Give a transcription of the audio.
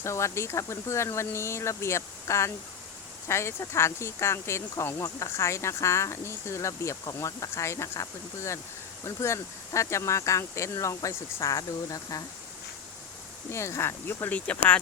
สวัสดีค่ะเพื่อนๆวันนี้ระเบียบการ ใช้สถานที่กางเต็นท์ของวังตะไคร้นะคะ นี่คือระเบียบของวังตะไคร้นะคะ เพื่อนๆเพื่อนๆถ้าจะมากางเต็นท์ลองไปศึกษาดูนะคะ เนี่ยค่ะ ยุพลีจะพา